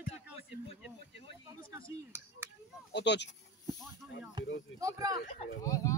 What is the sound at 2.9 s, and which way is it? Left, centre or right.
Speech, left.